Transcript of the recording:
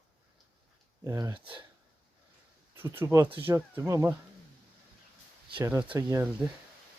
Evet. Tutup atacaktım ama kerata geldi.